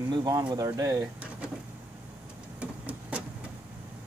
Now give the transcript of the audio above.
Move on with our day.